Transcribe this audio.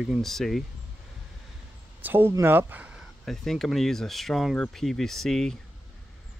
You can see it's holding up. I think I'm going to use a stronger PVC.